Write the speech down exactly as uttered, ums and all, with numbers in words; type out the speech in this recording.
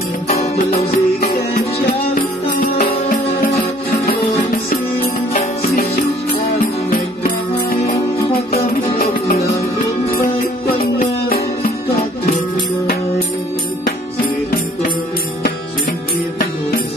Một lòng gì kẻ chẳng ta. Tôi xin, xin chúc em ngày mai hoa thắm ngọc ngà luôn vây quanh em cả cuộc đời. Duyên tôi, duyên kiếp luôn.